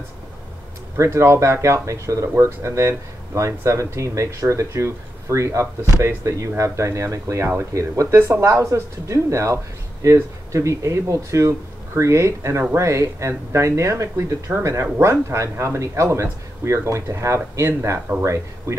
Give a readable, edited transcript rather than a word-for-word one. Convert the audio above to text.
Print it all back out, make sure that it works, and then line 17, make sure that you free up the space that you have dynamically allocated. What this allows us to do now is to be able to create an array and dynamically determine at runtime how many elements we are going to have in that array. We